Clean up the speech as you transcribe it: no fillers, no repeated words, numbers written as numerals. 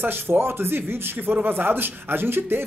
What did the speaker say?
Essas fotos e vídeos que foram vazados, a gente teve